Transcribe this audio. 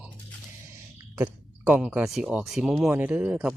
ก็กล้องก็สิออกสีม่วงๆนี่เด้อครับ